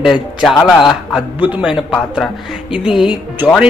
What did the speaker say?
చాలా అద్భుతమైన పాత్ర ఇది. జానీ.